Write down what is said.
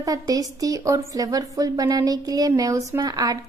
tasty और flavourful बनाने के लिए मैं उसमें ऐड